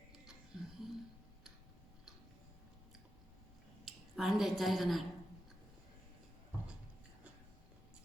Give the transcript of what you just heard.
หวานได้ใจขนาด